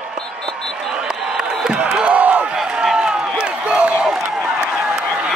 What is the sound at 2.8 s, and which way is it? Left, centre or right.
Run, centre.